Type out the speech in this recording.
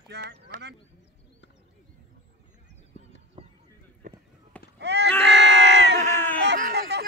Jack. Well done.